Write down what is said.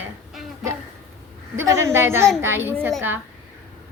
ഇത് ഇവിടെ ഉണ്ടായതാണ് കേട്ടോ അയിനിച്ചക്ക.